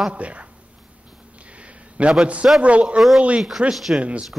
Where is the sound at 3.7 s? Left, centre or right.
Centre.